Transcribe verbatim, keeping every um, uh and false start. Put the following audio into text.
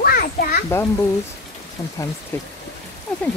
Bamboos sometimes take, I think.